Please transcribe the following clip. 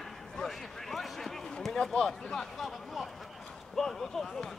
У меня два.